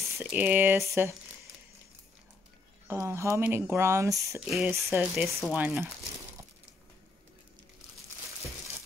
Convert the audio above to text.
Is how many grams is this one?